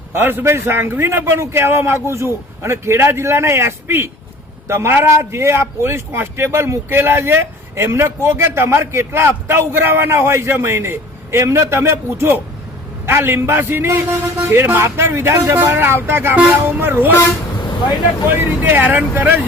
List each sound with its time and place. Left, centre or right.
0.1 s speech: right
16.3 s speech: centre
16.7 s speech: right
18.3 s speech: right